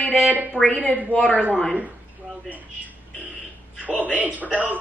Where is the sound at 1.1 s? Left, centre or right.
Left.